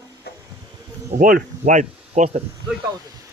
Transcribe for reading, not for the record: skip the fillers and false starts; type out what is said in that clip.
Golf, white, Coaster.